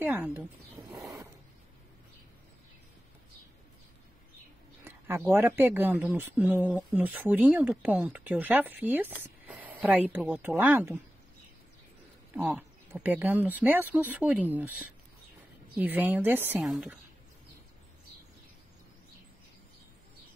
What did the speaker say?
Agora, pegando nos furinhos do ponto que eu já fiz, pra ir pro outro lado, ó, vou pegando nos mesmos furinhos e venho descendo.